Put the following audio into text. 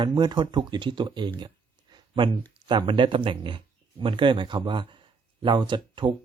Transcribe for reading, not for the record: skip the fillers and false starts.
เมื่อโทษทุกข์อยู่ที่ตัวเองอ่ะ แต่มันได้ตำแหน่งไงมันก็เลยหมายความว่า เราจะทุกข์